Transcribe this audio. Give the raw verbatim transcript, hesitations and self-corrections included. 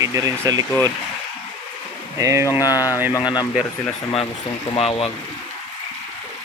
Pwede rin sa likod. Eh, may mga, may mga number sila sa mga gustong tumawag.